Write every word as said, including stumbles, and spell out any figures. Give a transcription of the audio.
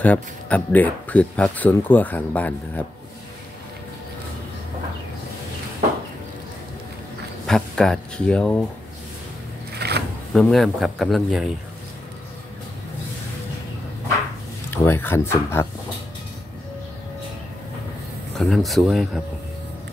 ครับอัปเดตพืชผักสวนครัวข้างบ้านนะครับ ผักกาดเขียว งามๆครับกำลังใหญ่ เอาไว้คั่นส้มผัก กำลังสวยครับผม